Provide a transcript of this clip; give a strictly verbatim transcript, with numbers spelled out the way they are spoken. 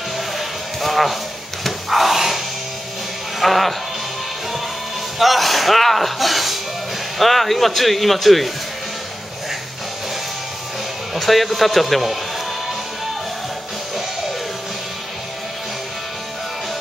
あああああああ、今注意、今注意。最悪立っちゃっても。